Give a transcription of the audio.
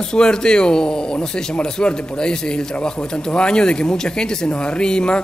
Suerte, o no sé, llamar la suerte, por ahí ese es el trabajo de tantos años, de que mucha gente se nos arrima.